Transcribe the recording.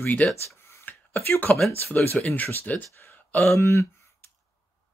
Read it. A few comments for those who are interested.